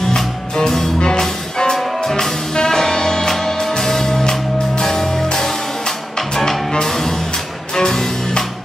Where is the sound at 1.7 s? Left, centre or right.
Centre.